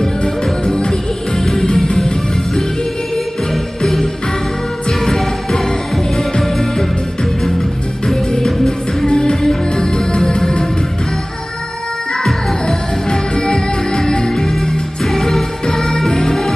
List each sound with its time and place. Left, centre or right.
0.0 s music: centre
3.8 s jingle bell: centre
4.8 s music: centre
8.1 s music: centre
12.6 s music: centre